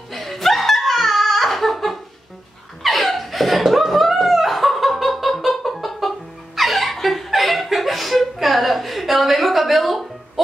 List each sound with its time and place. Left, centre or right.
0.1 s laughter: centre
2.8 s chuckle: centre